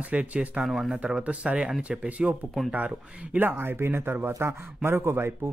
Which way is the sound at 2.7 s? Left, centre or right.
Right.